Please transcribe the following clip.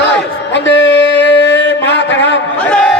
Vande Mataram.